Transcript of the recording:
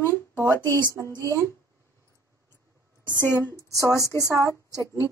में बहुत ही स्पंजी है। इसे सॉस के साथ, चटनी।